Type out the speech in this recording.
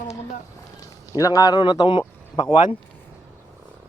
Ilang araw na tong pakwan?